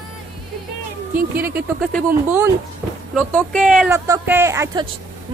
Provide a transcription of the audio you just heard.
¿Quién quiere que toque este bombón? Lo toqué, lo toqué. I touched.